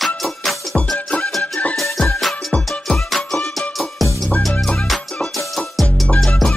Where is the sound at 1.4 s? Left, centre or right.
Left.